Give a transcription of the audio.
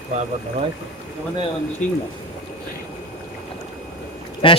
বারবার ধরা হয় মানে শিং মাছ। হ্যাঁ।